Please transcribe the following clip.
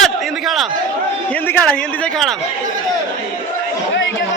হিন্দি খাড়া, হিন্দি খাড়া, হিন্দি যাই খাড়া।